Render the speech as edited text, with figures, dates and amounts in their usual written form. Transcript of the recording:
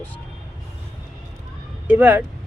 এবার।